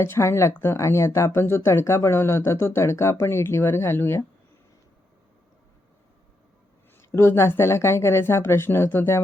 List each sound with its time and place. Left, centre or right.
0.0 s speech: left
7.1 s speech: left